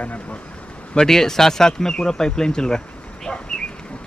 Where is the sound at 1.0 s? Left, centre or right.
Centre.